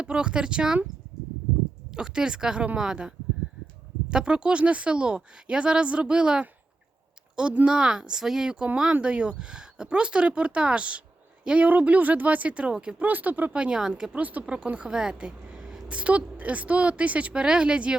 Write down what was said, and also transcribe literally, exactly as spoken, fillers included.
Про охтирчан, Охтирська громада, та про кожне село. Я зараз зробила одна своєю командою просто репортаж. Я його роблю вже двадцять років. Просто про панянки, просто про конхвети. сто, сто тисяч переглядів.